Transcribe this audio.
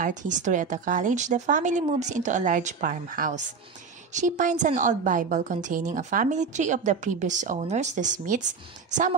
Art history at the college, the family moves into a large farmhouse. She finds an old Bible containing a family tree of the previous owners, the Smiths. Some